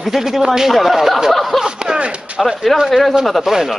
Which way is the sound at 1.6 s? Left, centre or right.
Centre.